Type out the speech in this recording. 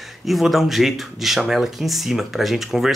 E vou dar um jeito de chamar ela aqui em cima pra gente conversar.